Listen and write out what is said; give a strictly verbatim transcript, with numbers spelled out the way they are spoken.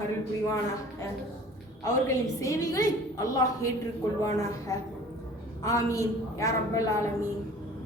அருள் புரிவானாக. அவர்களின் சேவைகளை அல்லாஹ் ஏற்றுக்கொள்வானாக. ஆமீன் யா ரப்பல் ஆலமீன்.